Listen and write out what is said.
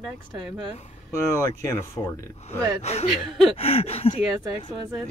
Next time, huh? Well, I can't afford it. But TSX was it?